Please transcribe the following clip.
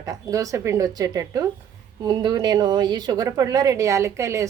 దోశ పిండి వచ్చేటట్టు ముందు నేను ఈ షుగర్ పొడిలో 2 యాలక్కాయలు.